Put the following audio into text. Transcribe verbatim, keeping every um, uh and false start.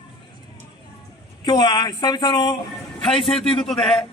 今日は久々の快晴ということで。